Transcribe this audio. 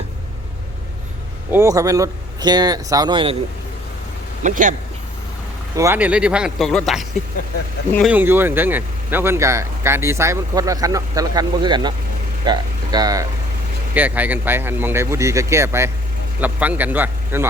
โอ้ คันแม่นรถแห่สาวน้อยนั่น มันแคบ เมื่อวานนี่เลยที่พากันตกรถตาย มันไม่ยงอยู่ถึงไง แล้วเพิ่นก็การดีไซน์มันคนละคันเนาะ แต่ละคันบ่คือกันเนาะ ก็แก้ไขกันไป อันหม่องใดบ่ดีก็แก้ไป รับฟังกันด้วย แม่นบ่